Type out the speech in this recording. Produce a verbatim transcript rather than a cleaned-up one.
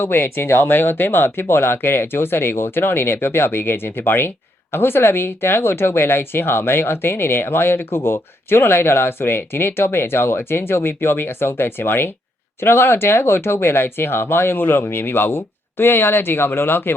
ပယ်ခြင်းကြောင့်မန်ယူအသင်းမှာဖြစ်ပေါ်လာခဲ့တဲ့အကျိုးဆက်တွေကိုကျွန်တော်အနေနဲ့ပြောပြပေးခဲ့ခြင်းဖြစ်ပါတယ်။အခုဆက်လက်ပြီးတန်ဟတ်ကိုထုတ်ပယ်လိုက်ခြင်းဟာမန်ယူအသင်းအနေနဲ့အမှားယွင်းတစ်ခုကိုကျူးလွန်လိုက်တာလားဆိုတဲ့ဒီနေ့ topic အကြောင်းကိုအကျဉ်းချုပ်ပြီးပြောပြီးအဆုံးသတ်ချင်ပါတယ်။ကျွန်တော်ကတော့တန်ဟတ်ကိုထုတ်ပယ်လိုက်ခြင်းဟာမှားယွင်းမှုလို့မမြင်မိပါဘူး။သူရဲ့ရလဒ်တွေကမလုံလောက်ခဲ့။